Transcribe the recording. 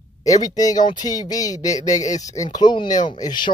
Everything on TV that is including them is showing.